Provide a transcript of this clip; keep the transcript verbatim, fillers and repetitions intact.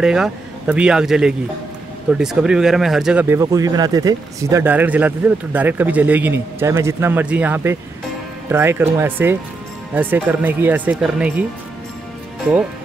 पड़ेगा तभी आग जलेगी। तो डिस्कवरी वगैरह में हर जगह बेवकूफ़ी बनाते थे, सीधा डायरेक्ट जलाते थे, तो डायरेक्ट कभी जलेगी नहीं, चाहे मैं जितना मर्जी यहाँ पे ट्राई करूँ ऐसे ऐसे करने की ऐसे करने की, तो।